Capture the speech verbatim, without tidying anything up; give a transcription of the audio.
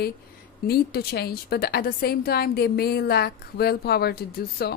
Need to change, but at the same time, they may lack willpower to do so.